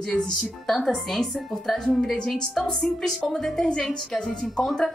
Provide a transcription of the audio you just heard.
De existir tanta ciência por trás de um ingrediente tão simples como detergente, que a gente encontra